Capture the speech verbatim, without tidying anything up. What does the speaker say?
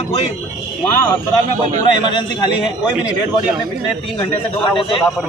कोई वहाँ अस्पताल में कोई पूरा इमरजेंसी खाली है, कोई भी नहीं। डेड बॉडी अपने पिछले तीन घंटे से दो घंटे से।